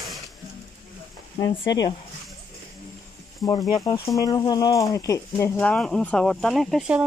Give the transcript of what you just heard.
En serio. Volví a consumirlos de nuevo. Es que les daban un sabor tan especial.